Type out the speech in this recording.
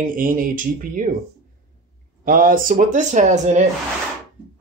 In a GPU. So what this has in it